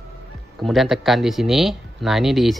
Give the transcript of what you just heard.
Kemudian tekan di sini. Nah, ini diisi.